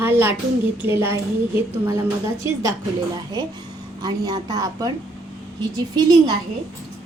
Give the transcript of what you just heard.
हा लाटून घेतलेला आहे, हे तुम्हाला मगाशीच दाखवलेलं आहे. आणि आता आपण ही जी फिलिंग आहे.